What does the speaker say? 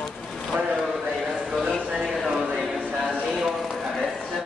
おはようございます。ご乗車ありがとうございました。新大阪です。